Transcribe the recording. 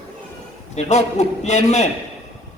എടോ കുട്ടിയമ്മേ.